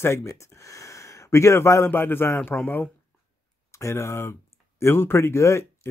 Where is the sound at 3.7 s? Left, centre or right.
Left.